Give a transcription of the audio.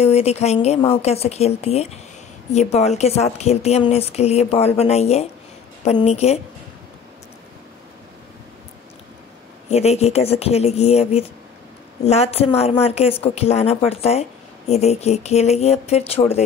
हुए दिखाएंगे माऊ कैसे खेलती है। ये बॉल के साथ खेलती है, हमने इसके लिए बॉल बनाई है पन्नी के। ये देखिए कैसे खेलेगी ये, अभी लात से मार मार के इसको खिलाना पड़ता है। ये देखिए खेलेगी, अब फिर छोड़ देगी।